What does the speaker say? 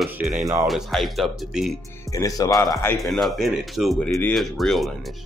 Shit ain't all it's hyped up to be. And it's a lot of hyping up in it too, but it is real in this.